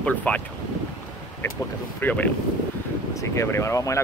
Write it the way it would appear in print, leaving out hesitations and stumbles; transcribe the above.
Por facho, es porque es un frío pelo. Así que primero vamos a ir a